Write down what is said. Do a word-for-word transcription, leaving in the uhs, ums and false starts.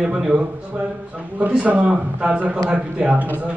पनि हो। कतिसम्म ताजा कथाकृति हातमा छ।